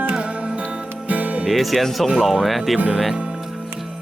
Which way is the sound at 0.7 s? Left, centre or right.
Right.